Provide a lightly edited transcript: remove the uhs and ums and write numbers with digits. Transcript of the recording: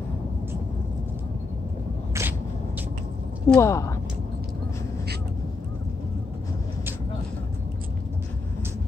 우와.